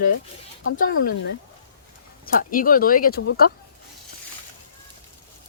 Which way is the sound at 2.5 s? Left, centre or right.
Left.